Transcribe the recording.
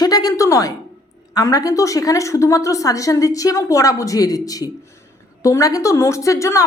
সেটা কিন্তু নয়। আমরা কিন্তু সেখানে শুধুমাত্র সাজেশন দিচ্ছি এবং পড়া বুঝিয়ে দিচ্ছি। তোমরা কিন্তু নোটসের জন্য।